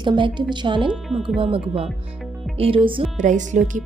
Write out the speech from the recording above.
Welcome back to my channel Maguva Maguva. ఈరోజు రైస్లోకి